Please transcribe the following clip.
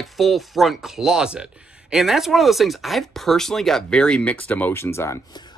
Full front closet. And that's one of those things I've personally got very mixed emotions on.